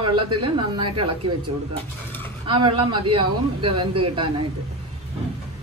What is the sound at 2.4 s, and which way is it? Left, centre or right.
Speech, centre.